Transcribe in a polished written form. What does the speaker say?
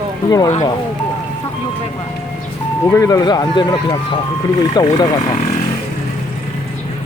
이건 얼마? 600원. 500이 달라서 안 되면 그냥 가. 그리고 이따 오다가 사.